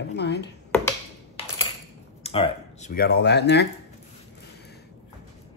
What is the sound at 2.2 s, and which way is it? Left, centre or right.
Speech, centre.